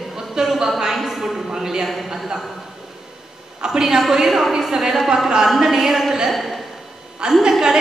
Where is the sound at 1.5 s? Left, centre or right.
Right.